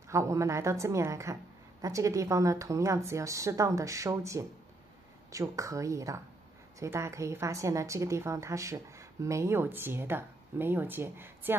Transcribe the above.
好，我们来到正面来看，那这个地方呢，同样只要适当的收紧就可以了。所以大家可以发现呢，这个地方它是没有结的，没有结，这样。